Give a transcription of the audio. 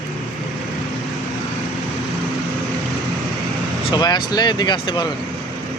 সবাই আসলে এদিকে আসতে পারবেন।